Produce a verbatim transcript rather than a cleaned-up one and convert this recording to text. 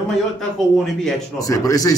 Mayor ta gewoon e B H normal. Si, pero esei.